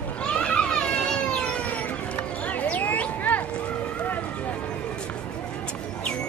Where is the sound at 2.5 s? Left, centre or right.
Left.